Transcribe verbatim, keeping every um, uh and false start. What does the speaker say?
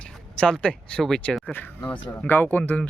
चालतंय, शुभेच्छा. नमस्कार. गाव कोणतं?